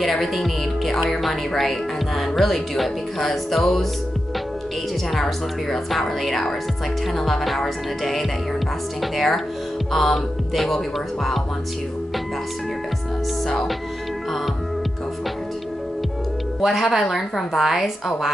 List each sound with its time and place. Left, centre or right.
0.0 s speech: centre
5.1 s speech: centre
16.6 s speech: centre